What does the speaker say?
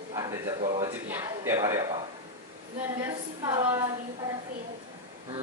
Ada jadwal wajibnya tiap hari apa? Nggak ada sih, kalau lagi pada free aja.